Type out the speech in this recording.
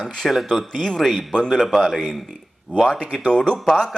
ఆంక్షలతో తీవ్ర ఇబ్బందుల పాలైంది. వాటికి తోడు పాక్.